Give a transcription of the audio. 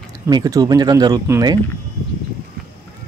మీకు చూపించడం జరుగుతుంది.